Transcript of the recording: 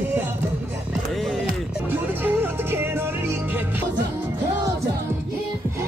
도대체 어떻게 너를 이해.